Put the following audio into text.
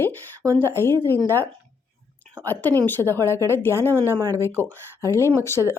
ಒಂದು 5ರಿಂದ 10 ನಿಮಿಷದ ಒಳಗಡೆ ಧ್ಯಾನವನ್ನು ಮಾಡಬೇಕು. ಅರಳಿ.